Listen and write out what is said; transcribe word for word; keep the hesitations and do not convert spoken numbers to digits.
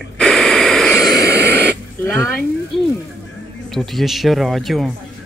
Тут, тут є ще радіо.